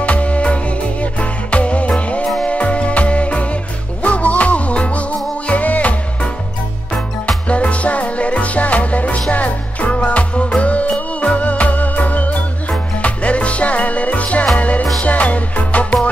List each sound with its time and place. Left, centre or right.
0.0 s music: left